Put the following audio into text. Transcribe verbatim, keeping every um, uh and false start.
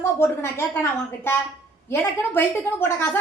போட்டுருக்கு. நான் கேட்டேனா உன்கிட்ட? எனக்குன்னு பெல்ட்டுக்குன்னு போட்ட காசை.